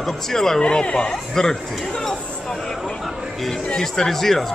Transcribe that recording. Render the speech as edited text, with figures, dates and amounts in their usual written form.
Dok cijela Europa drhti i histerizira.